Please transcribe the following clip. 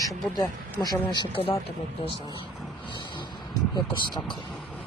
Буде, може, менше кидатимуть, не знаю. Якось так.